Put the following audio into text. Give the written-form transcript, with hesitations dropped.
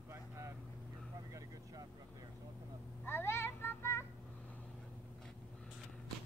But you've probably got a good shot from up there, so I'll come up. A ver, papá.